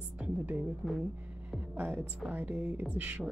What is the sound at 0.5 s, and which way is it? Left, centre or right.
Speech, right.